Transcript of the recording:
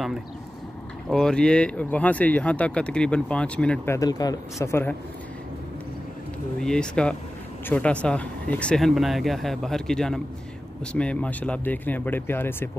सामने। और ये वहाँ से यहाँ तक का तकरीबन 5 मिनट पैदल का सफ़र है। तो ये इसका छोटा सा एक सहन बनाया गया है बाहर की जानिब, उसमें माशाअल्लाह आप देख रहे हैं बड़े प्यारे से।